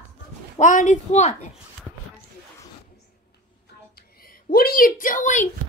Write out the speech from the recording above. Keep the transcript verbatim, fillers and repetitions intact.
One is one. What are you doing?